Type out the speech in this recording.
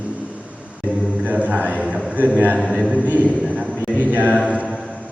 เป็นเครือข่ายกับเพื่อนงานในพื้นที่นะครับที่จะ